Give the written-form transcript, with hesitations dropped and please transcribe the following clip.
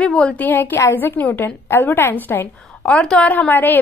भी बोलती हैं कि आइजैक न्यूटन, अल्बर्ट आइंस्टाइन और तो और हमारे।